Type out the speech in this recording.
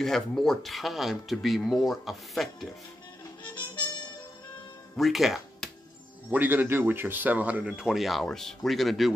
You have more time to be more effective. Recap. What are you going to do with your 720 hours? What are you going to do?